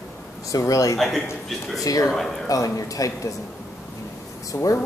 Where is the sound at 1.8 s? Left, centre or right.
Left.